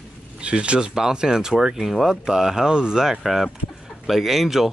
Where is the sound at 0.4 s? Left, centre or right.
Centre.